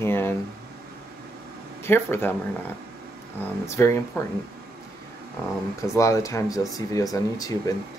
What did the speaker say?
Can care for them or not. It's very important because a lot of the times you'll see videos on YouTube and